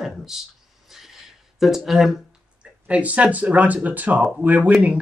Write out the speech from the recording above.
That it says right at the top, we're winning.